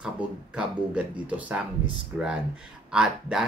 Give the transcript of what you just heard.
Cabugan dito sa Miss Grand. At dahil